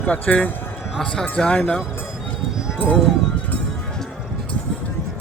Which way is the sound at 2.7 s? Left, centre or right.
Left.